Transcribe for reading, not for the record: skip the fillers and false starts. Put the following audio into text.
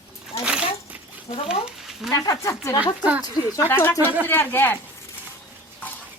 আর এটা ছোট বউ? ডাটার চচ্চড়ি। সব চচ্চড়ি। ডাটার চচ্চড়ি আর গ্যাস।